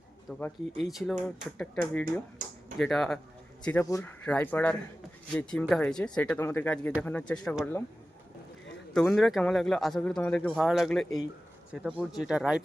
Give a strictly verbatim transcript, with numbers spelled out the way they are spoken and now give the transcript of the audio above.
তো বাকি এই ছিল ছোট্ট একটা ভিডিও, যেটা সীতাপুর রায়পাড়ার যে থিমটা হয়েছে সেটা তোমাদেরকে আজকে দেখানোর চেষ্টা করলাম। তো বন্ধুরা, কেমন লাগলো? আশা করি তোমাদেরকে ভালো লাগলো এই সীতাপুর যেটা রায়।